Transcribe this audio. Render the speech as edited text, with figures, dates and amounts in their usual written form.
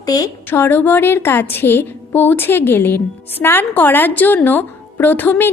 সরোবরের কাছে পৌঁছে গেলেন। স্নান করার জন্য প্রথমে।